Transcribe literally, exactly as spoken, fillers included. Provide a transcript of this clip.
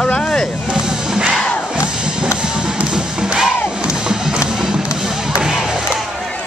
All right.